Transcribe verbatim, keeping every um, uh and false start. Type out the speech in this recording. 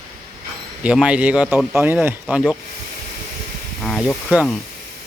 เดี๋ยวไม่ทีก็ตอนตอนนี้เลย ตอนยก อ่ายกเครื่อง